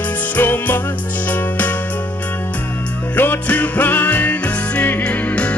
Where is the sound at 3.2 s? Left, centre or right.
Left.